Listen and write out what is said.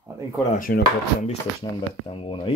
Hát én karácsonyra kaptam, biztos nem vettem volna.